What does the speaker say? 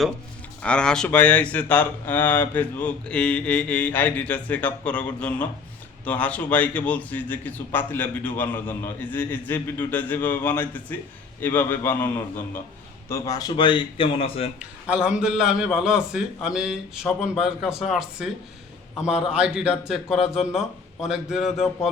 আর হাসু ভাই আইছে তার ফেসবুক এই এই এই আইডিটা চেক আপ করার জন্য। তো হাসু ভাইকে বলছি যে কিছু পাতিলা ভিডিও বানানোর জন্য, এই যে ভিডিওটা যেভাবে বানাইতেছি এভাবে বানানোর জন্য। তো হাসু ভাই কেমন আছেন? আলহামদুলিল্লাহ, আমি ভালো আছি। আমি স্বপন ভাইয়ের কাছে আসছি আমার আইডিটা চেক করার জন্য। অনেক দিন।